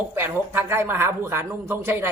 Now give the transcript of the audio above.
686 ทักทายมาหาผู้ขาหนุ่มธงชัยได้